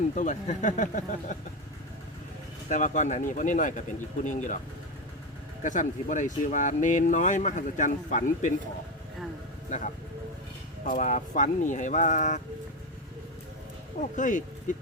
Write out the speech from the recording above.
ตัวบัด แต่ว่าก่อนหน้านี้พ่อเณรน้อยก็เป็นอีกผู้หนึงอยู่ดอกกระสั้นที่บ่ได้ชื่อว่าเณรน้อยมหัศจรรย์ฝันเป็นออก ค่ะ นะครับ เพราะว่าฝันนี่ให้ว่า โอ้เคยติด